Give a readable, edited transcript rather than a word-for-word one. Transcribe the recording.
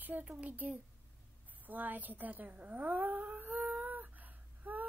Should we do? Fly together.